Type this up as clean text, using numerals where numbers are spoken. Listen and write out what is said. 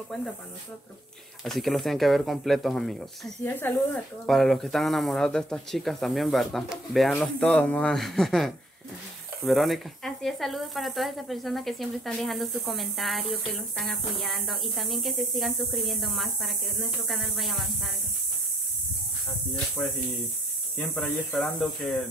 Cuenta para nosotros. Así que los tienen que ver completos, amigos. Así es, saludos a todos. Para los que están enamorados de estas chicas también, ¿verdad? Véanlos todos, ¿no? Verónica. Así es, saludos para todas esas personas que siempre están dejando su comentario, que los están apoyando y también que se sigan suscribiendo más para que nuestro canal vaya avanzando. Así es, pues, y siempre ahí esperando que